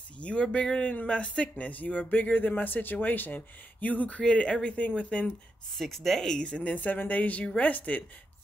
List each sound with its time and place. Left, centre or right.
0.2 s speech: left
4.2 s speech: centre
5.8 s speech: centre
6.4 s speech: left